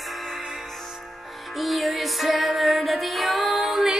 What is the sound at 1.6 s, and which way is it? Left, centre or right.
Music, centre.